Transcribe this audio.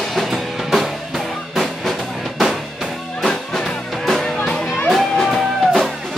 (no speech)